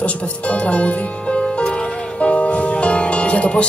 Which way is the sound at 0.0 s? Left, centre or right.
Left.